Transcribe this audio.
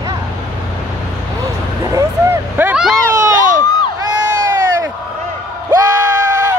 Hey, Paul! Hey! Woo!